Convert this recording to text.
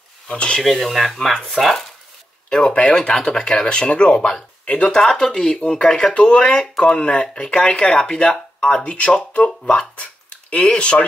Non ci si vede una mazza. Europeo intanto perché è la versione global. È dotato di un caricatore con ricarica rapida a 18 watt e il solito.